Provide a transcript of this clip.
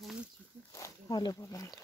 حالا بابا.